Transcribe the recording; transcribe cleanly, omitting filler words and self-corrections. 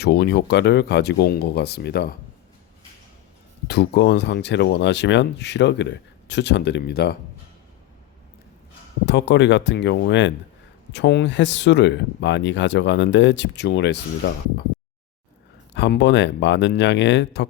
좋은 효과를 가지고 온 것 같습니다. 두꺼운 상체를 원하시면 shrug를 추천드립니다. 턱걸이 같은 경우엔 총 횟수를 많이 가져가는데 집중을 했습니다. 한 번에 많은 양의 턱